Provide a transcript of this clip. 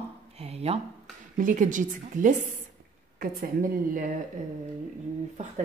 هيا ملي كتجي تجلس كتعمل الفخذه.